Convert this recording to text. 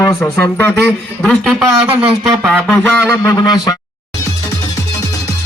संतती दृष्टिपात नष्ट पापजाल मग्न.